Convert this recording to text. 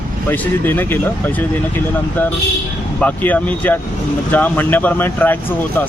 पैशाचे देणं केलं. पैसे देणं केल्यानंतर बाकी आम्ही ज्या ज्या म्हणण्याप्रमाणे ट्रॅक जो होता.